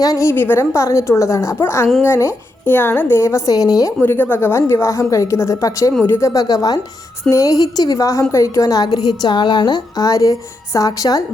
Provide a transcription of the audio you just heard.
ഞാൻ ഈ വിവരം പറഞ്ഞിട്ടുള്ളതാണ്. അപ്പോൾ അങ്ങനെയാണ് ദേവസേനയെ മുരുക ഭഗവാൻ വിവാഹം കഴിക്കുന്നത്. പക്ഷേ മുരുക ഭഗവാൻ സ്നേഹിച്ച് വിവാഹം കഴിക്കുവാൻ ആഗ്രഹിച്ച ആളാണ് ആര്? സാക്ഷാൽ.